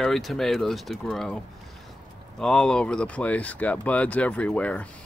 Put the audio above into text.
Cherry tomatoes to grow all over the place. Got buds everywhere.